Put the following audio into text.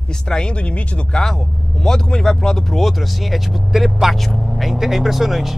Extraindo o limite do carro, o modo como ele vai para um lado para o outro, assim, é tipo telepático. É impressionante.